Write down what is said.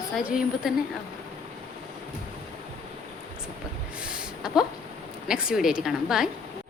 Massage ചെയ്യുമ്പോൾ തന്നെ super. അപ്പോൾ നെക്സ്റ്റ് വീഡിയോ ആയിട്ട് കാണാം. ബൈ.